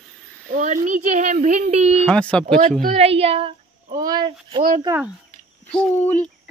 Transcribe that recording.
और नीचे है भिंडी। हाँ, सब कुछ है। और तुरैया और का फूल।